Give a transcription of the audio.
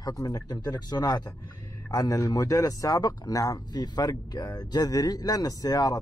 بحكم انك تمتلك سوناتا عن الموديل السابق، نعم في فرق جذري، لأن السيارة.